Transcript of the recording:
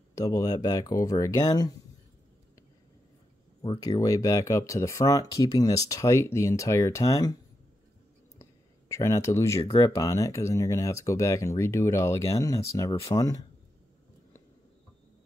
Double that back over again. Work your way back up to the front, keeping this tight the entire time. Try not to lose your grip on it, because then you're going to have to go back and redo it all again. That's never fun.